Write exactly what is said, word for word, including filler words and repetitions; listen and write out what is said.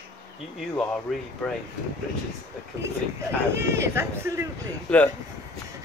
You, you are really brave. Richard's a complete coward. He is, absolutely. Look.